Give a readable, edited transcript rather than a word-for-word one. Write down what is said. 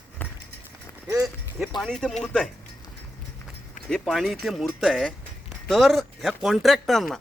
हे पाणी इथे मुरत आहे, हे पाणी इथे मुरत आहे. तर ह्या कॉन्ट्रॅक्टरना.